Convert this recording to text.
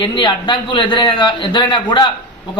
ఎన్ని అడ్డంకులు ఎదురైనా కూడా ఒక